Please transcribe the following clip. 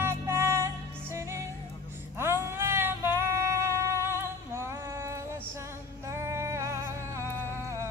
Ben seni anlayamam ağlasan da.